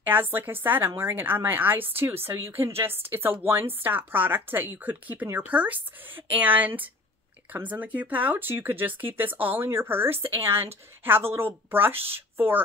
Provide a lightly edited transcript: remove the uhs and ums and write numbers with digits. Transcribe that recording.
As like I said, I'm wearing it on my eyes too. So you can just, it's a one-stop product that you could keep in your purse, and it comes in the cute pouch. You could just keep this all in your purse and have a little brush for